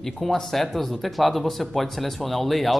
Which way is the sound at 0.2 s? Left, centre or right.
Centre.